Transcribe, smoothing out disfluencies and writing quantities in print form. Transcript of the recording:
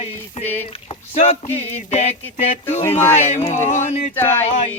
সখী দেখতে তোমায় মন চাই।